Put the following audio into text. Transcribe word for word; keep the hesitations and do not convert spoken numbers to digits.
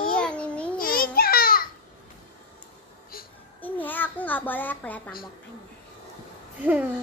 Iya, ininya. Tidak. Ini aku nggak boleh kelihatan mukanya.